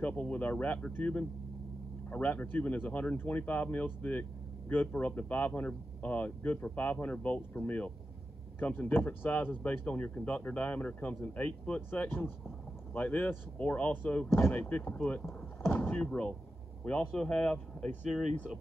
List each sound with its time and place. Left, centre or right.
0.0 s speech: left
16.1 s speech: centre